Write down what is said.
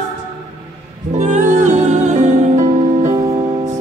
Through.